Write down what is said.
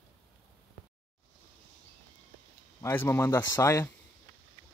Mais uma mandaçaia.